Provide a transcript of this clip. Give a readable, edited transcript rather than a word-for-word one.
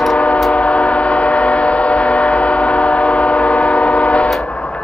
(no speech)